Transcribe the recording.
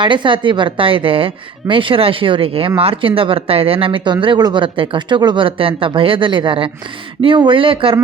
ಸಾಡೆಸಾತಿ ಬರ್ತಾ ಇದೆ ಮೇಷರಾಶಿಯವರಿಗೆ, ಮಾರ್ಚಿಂದ ಬರ್ತಾ ಇದೆ. ನಮಗೆ ತೊಂದರೆಗಳು ಬರುತ್ತೆ, ಕಷ್ಟಗಳು ಬರುತ್ತೆ ಅಂತ ಭಯದಲ್ಲಿದ್ದಾರೆ. ನೀವು ಒಳ್ಳೆಯ ಕರ್ಮ.